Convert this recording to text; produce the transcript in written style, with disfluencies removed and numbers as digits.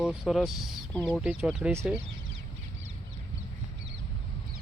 બહુ સરસ મોટી ચોટડી છે.